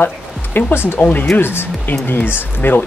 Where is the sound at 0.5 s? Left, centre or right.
Left.